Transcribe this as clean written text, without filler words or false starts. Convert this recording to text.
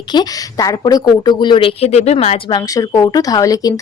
রেখে তারপরে কৌটোগুলো রেখে দেবে, মাছ মাংসের কৌটো, তাহলে কিন্তু।